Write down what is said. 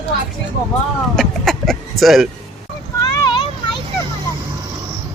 चल. काय आहे माहित नाही मला.